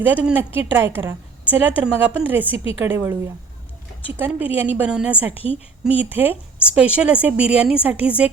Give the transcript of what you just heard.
एकदा तुम्ही नक्की ट्राय करा. चला तर मग आपण रेसिपीकडे वळूया. चिकन बिर्याणी बनवण्यासाठी मी इथे स्पेशल असे बिर्याणीसाठी जे